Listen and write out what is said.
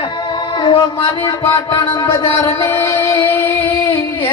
ઓ મારી પાટણ બજારની.